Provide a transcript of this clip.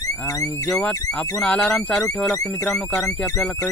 आणि जेव्हा आपण अलाराम चालू ठेवावा लागतो मित्रांनो, कारण की आपल्याला कळत.